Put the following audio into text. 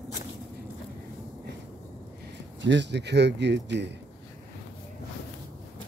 Just to come get this.